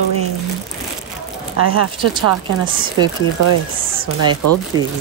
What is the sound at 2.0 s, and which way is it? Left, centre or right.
Speech, centre.